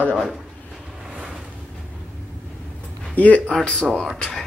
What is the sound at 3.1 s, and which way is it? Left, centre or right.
Speech, left.